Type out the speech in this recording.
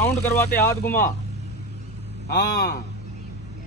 Round करवाते हाथ घुमा। हाँ।